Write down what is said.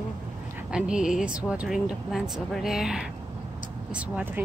And he is watering the plants over there. He's watering.